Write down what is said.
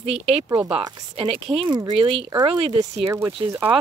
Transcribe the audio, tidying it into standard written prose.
The April box, and it came really early this year, which is awesome.